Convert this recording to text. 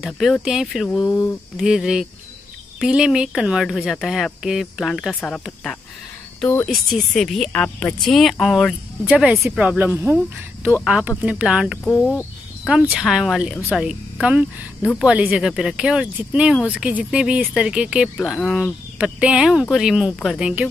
धब्बे होते हैं, फिर वो धीरे धीरे पीले में कन्वर्ट हो जाता है आपके प्लांट का सारा पत्ता। तो इस चीज़ से भी आप बचें और जब ऐसी प्रॉब्लम हो तो आप अपने प्लांट को कम छाया वाले, सॉरी, कम धूप वाली जगह पे रखें और जितने हो सके जितने भी इस तरीके के पत्ते हैं उनको रिमूव कर दें, क्योंकि।